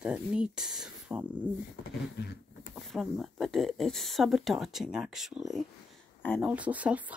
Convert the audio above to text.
the needs from, but it's sabotaging actually, and also self.